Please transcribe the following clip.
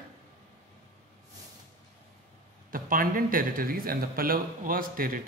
The Pandyan territories and the Pallavas territories.